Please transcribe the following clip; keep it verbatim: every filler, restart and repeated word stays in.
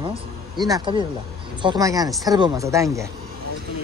Enaqa beriladi. Sotmagani sir bo'lmasa danga.